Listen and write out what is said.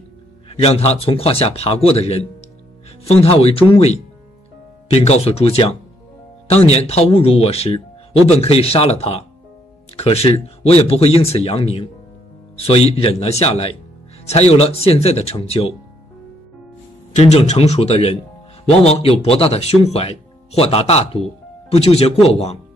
让他从胯下爬过的人，封他为中尉，并告诉诸将，当年他侮辱我时，我本可以杀了他，可是我也不会因此扬名，所以忍了下来，才有了现在的成就。真正成熟的人，往往有博大的胸怀，豁达大度，不纠结过往。